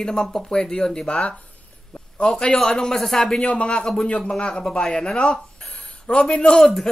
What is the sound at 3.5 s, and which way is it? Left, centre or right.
Speech, left.